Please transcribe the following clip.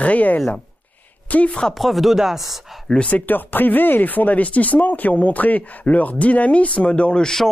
Réel. Qui fera preuve d'audace? Le secteur privé et les fonds d'investissement qui ont montré leur dynamisme dans le champ.